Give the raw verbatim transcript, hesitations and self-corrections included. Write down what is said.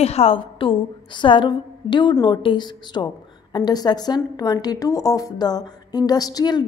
Have to serve due notice stop. Under section twenty-two of the Industrial.